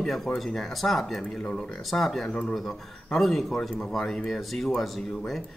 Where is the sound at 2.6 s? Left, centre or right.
Centre.